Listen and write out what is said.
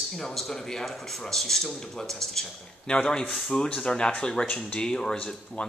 Is going to be adequate for us. You still need a blood test to check that. Now, are there any foods that are naturally rich in D, or is it one